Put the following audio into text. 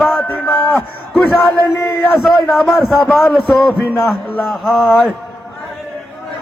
ফাতিমা, কুশালে নিয়া সইন আমার সাবাল সফিনা লাহাই।